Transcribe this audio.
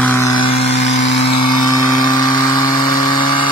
(no speech)